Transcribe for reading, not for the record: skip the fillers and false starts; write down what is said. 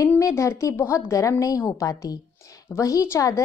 दिन में धरती बहुत गर्म नहीं हो पाती। वही चादर।